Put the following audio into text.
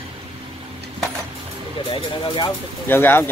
Để cho nó ráo ráo. Ráo ráo.